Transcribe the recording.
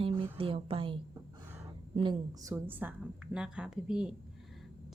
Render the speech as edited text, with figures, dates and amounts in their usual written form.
ให้เม็ดเดียวไป 103 นะคะพี่ๆ